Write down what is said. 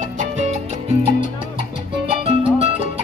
(no speech)